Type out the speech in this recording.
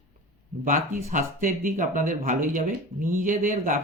বাকি স্বাস্থ্যের দিক আপনাদের ভালোই যাবে। নিজেদের।